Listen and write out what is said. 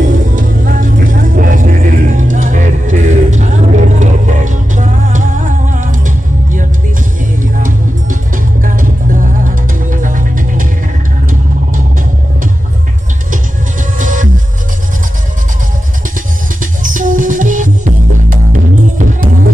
Family RT Kulon Batan.